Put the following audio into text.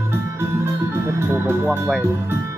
เพิ่นปลูกบักม่วงไว้